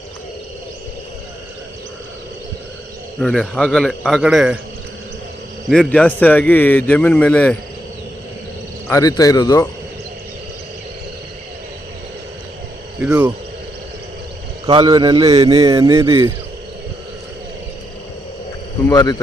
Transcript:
ನೋಡಿ, ಆ ಕಡೆ ನೀರು ಜಾಸ್ತಿ ಆಗಿ ಜಮೀನ್ ಮೇಲೆ ಹರಿತಾ ಇರೋದು. ಇದು ಕಾಲುವೆನಲ್ಲಿ ನೀರು ತುಂಬ ಹರಿತಾ.